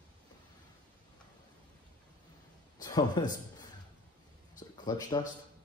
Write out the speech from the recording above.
Thomas, is it clutch dust?